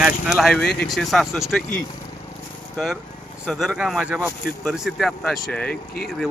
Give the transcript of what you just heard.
National highway 166E. तर सदर कामाच्या बाबतीत परिस्थिती आत्ता अशी आहे की.